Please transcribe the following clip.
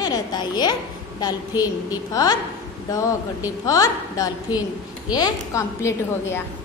रहता है ये dolphin. D for dog, D for dolphin. ये कंप्लीट हो गया।